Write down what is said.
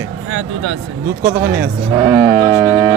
হ্যাঁ, দুধ আছে। দুধ কতখানি আছে? 10 কেজি।